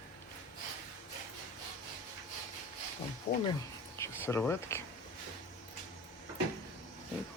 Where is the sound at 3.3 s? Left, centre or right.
Centre.